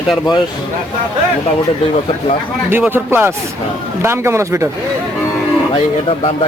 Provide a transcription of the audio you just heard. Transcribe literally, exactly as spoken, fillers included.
এটার বয়স মোটামুটি দুই বছর প্লাস। দুই বছর প্লাস। দাম কেমন আসবে এটার? ভাই, এটার দাম।